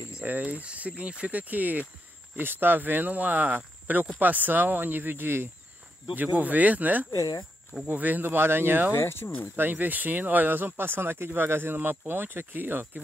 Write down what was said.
Isso significa que está havendo uma preocupação a nível de governo, né? É. O governo do Maranhão está investindo. Olha, nós vamos passando aqui devagarzinho numa ponte aqui, ó, que